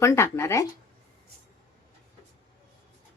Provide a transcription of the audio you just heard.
पण टाकणार आहे.